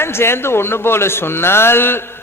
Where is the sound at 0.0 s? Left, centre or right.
Left.